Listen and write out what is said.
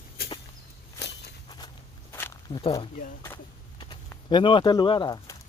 No está. Ya. ¿Es nuevo este lugar? Ah?